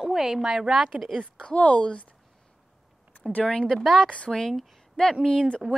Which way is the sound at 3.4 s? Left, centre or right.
Left.